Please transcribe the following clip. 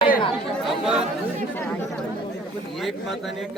आपण एकमताने.